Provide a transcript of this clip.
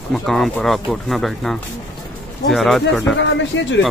मकाम पर आपको उठना बैठना, ज़ियारत करना।